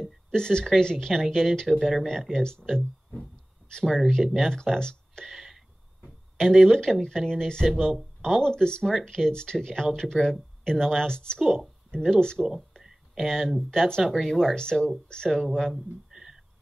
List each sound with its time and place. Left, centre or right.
0.0 s speech: centre
1.7 s a woman's voice: centre
2.3 s speech: centre
4.4 s speech: centre
5.2 s a sound: centre
6.3 s speech: centre
11.3 s a woman's voice: centre
11.9 s speech: centre
14.0 s a woman's voice: centre
14.4 s a woman's voice: centre
16.1 s a sound: centre